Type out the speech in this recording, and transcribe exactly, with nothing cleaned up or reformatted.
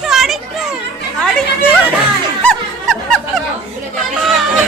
আরেকটু, আরেকটু।